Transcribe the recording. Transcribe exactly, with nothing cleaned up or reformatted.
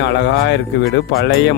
அழகாக இருக்குது வீடு. பழைய.